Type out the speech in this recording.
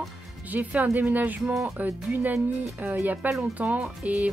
J'ai fait un déménagement d'une amie il n'y a pas longtemps et